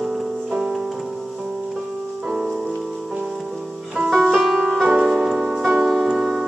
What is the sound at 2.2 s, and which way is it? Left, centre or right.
Music, centre.